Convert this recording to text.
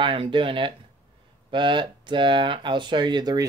I'm doing it, but I'll show you the